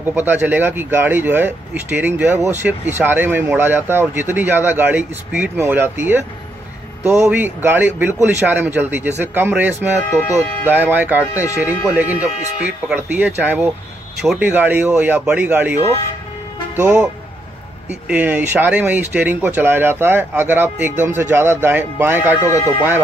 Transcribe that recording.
आपको पता चलेगा कि गाड़ी जो है स्टीयरिंग जो है वो सिर्फ इशारे में ही मोड़ा जाता है और जितनी ज़्यादा गाड़ी स्पीड में हो जाती है तो भी गाड़ी बिल्कुल इशारे में चलती है। जैसे कम रेस में तो दाएं बाएं काटते हैं स्टीयरिंग को, लेकिन जब स्पीड पकड़ती है, चाहे वो छोटी गाड़ी हो या बड़ी गाड़ी हो, तो इशारे में ही स्टीयरिंग को चलाया जाता है। अगर आप एकदम से ज़्यादा दाएं बाएं काटोगे तो बाएं।